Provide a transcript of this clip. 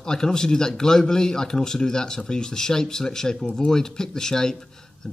I can obviously do that globally. I can also do that, so if I use the shape, select shape or void, pick the shape and